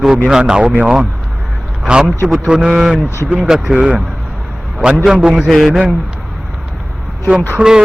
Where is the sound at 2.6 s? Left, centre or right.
Centre.